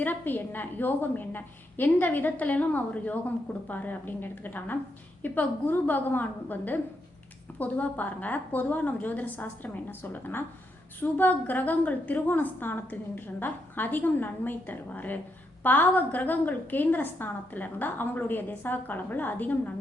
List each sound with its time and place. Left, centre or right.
0.0 s a woman's voice: left